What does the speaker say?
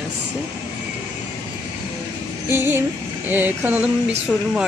İyiyim. Kanalımın bir sorunu var.